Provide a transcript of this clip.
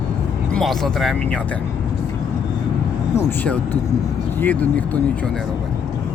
Масло треба міняти. Ну, ще от тут їду, ніхто нічого не робить.